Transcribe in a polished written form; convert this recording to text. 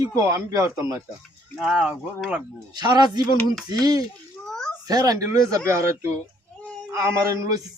কি কো, আমি বিয়া হতাম না এটা। না, গরু লাগবো। সারা জীবন শুনছি স্যার আন্টি লয়ে যা বিয়া হরাইতো, আমার এনে লইছি।